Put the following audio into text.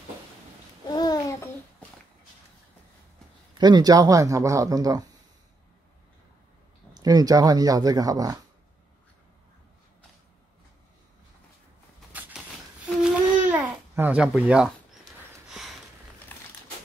跟你交换好不好，东东？跟你交换，你咬这个好不好？他好像不要。